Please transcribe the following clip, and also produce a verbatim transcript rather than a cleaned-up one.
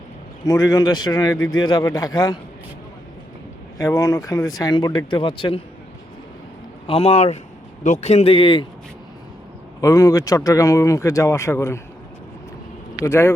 মুড়িগঞ্জ স্টেশনের দিক দিয়ে যাবে ঢাকা, এবং ওখানে সাইনবোর্ড দেখতে পাচ্ছেন। আমার দক্ষিণ দিকে অভিমুখে চট্টগ্রাম অভিমুখে যাওয়া আসা করে। তো যাই হোক।